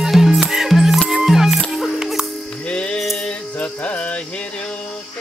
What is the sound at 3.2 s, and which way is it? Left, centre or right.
Music, left.